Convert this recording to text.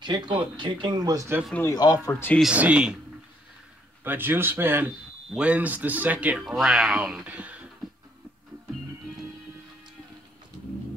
Kicking was definitely off for TC. But Juiceman wins the second round.